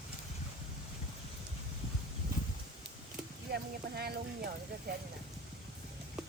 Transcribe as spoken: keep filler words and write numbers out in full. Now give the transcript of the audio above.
เรียมึงอย่าไปหาลงเหนียวนี่ก็แค่นี้นะ